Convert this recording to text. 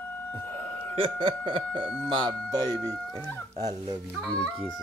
My baby. I love you. Give me kisses.